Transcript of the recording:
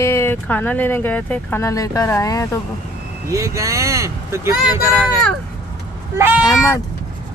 ये खाना लेने गए थे, खाना लेकर आए हैं तो ये गए तो गिफ्ट लेकर आ गए। अहमद।